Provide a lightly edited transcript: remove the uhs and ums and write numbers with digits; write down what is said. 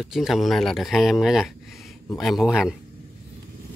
Chuyến thăm hôm nay là được hai em cả nhà, một em hổ hành.